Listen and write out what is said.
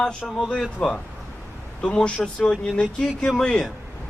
Наша молитва, тому що сьогодні не тільки ми,